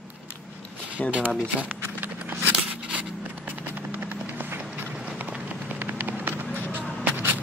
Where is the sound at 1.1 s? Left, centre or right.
Right.